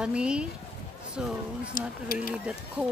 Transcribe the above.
Sunny, so it's not really that cold.